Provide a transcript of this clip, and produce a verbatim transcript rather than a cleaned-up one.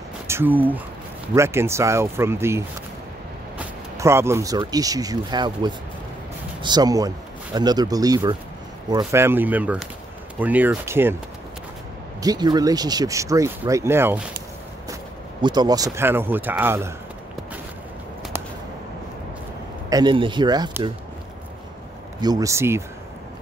To reconcile from the problems or issues you have with someone, another believer, or a family member, or near of kin. Get your relationship straight right now with Allah subhanahu wa ta'ala. And in the hereafter, you'll receive